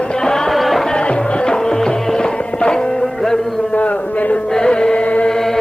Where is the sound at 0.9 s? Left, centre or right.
Left.